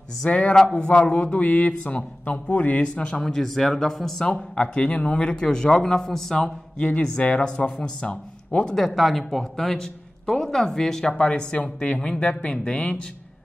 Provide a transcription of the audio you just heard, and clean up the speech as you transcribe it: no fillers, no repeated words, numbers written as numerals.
Zera o valor do y. Então, por isso, nós chamamos de zero da função, aquele número que eu jogo na função e ele zera a sua função. Outro detalhe importante, toda vez que aparecer um termo independente,